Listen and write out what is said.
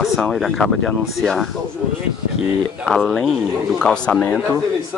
Ele acaba de anunciar que além do calçamento,